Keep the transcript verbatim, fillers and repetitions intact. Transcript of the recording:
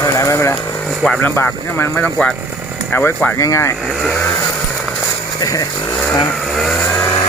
ไม่เป็นไรไม่เป็นไรกวาดลำบากนี่มันไม่ต้องกวาดเอาไว้กวาดง่ายๆ นะ